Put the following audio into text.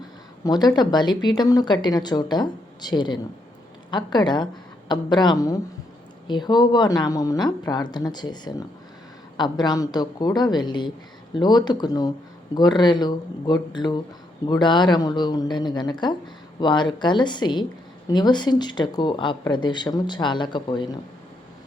మొదట బలిపీఠమును కట్టిన చోట చేరెను. అక్కడ అబ్రాము యెహోవా నామమున ప్రార్థన చేసెను. అబ్రాముతో కూడా వెళ్ళి లోతుకును గొర్రెలు, గొడ్లు, గుడారములు ఉండెను గనక వారు కలిసి నివసించుటకు ఆ ప్రదేశము చాలకపోయెను.